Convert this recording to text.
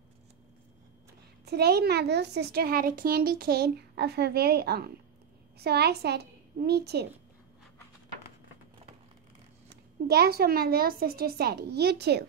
Today, my little sister had a candy cane of her very own. So I said, me too. Guess what my little sister said? You too.